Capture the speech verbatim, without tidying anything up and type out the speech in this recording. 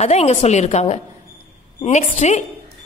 அதான் இங்க சொல்லியிருக்காங்க. நெக்ஸ்ட்.